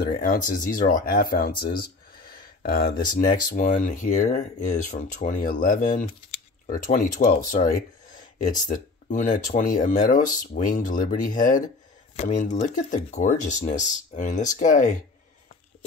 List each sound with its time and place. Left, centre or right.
0.0 s speech: left